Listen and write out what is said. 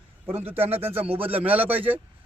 परंतु त्यांना त्यांचा मोबदला मिळाला पाहिजे.